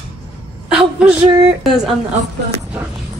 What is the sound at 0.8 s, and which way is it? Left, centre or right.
A woman's voice, centre.